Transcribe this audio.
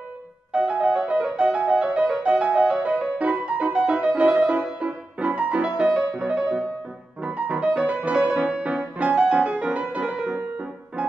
(no speech)